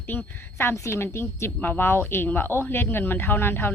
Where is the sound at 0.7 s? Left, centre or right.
Left.